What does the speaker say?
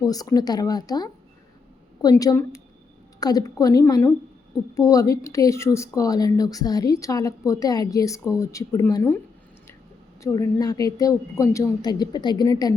పోసుకున్న తర్వాత కొంచెం కదుపుకొని మనం ఉప్పు అవి టేస్ట్ చూసుకోవాలండి ఒకసారి. చాలకపోతే యాడ్ చేసుకోవచ్చు. ఇప్పుడు మనం చూడండి, నాకైతే ఉప్పు కొంచెం తగ్గినట్టు.